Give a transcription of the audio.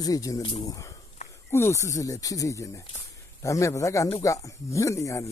စေခြင်းလို့ ကုသိုလ်စစ်စစ်လည်းဖြစ်စေခြင်းတယ်။ ဒါပေမဲ့ ပါဇက်ကနှုတ်ကညွတ်နေရတယ်။